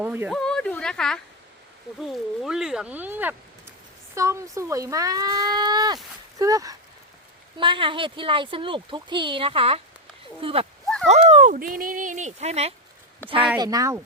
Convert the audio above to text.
โอ้ดูนะคะ โอ้โหเหลืองแบบ ส้มสวยมาก คือแบบ มาหาเห็ดทีไรสนุกทุกทีนะคะ คือแบบ โอ้นี่นี่นี่นี่ใช่ไหม ใช่แต่เน่า